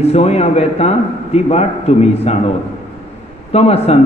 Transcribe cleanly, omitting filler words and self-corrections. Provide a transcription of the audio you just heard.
जंय हांव वेतां ती वाट तुमी जाणोत. तोमासान.